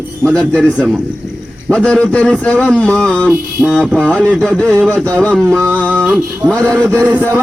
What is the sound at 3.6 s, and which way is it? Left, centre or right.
Music, centre.